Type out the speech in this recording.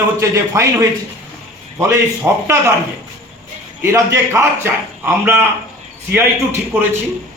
হচ্ছে যে ফাইন হয়েছে। ফলে এই সবটা দাঁড়িয়ে এরা যে কাজ চায়, আমরা CI2 ঠিক করেছি।